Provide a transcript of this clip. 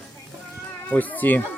Ось ці.